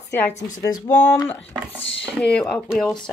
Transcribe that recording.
The item, so there's one, two, oh, we also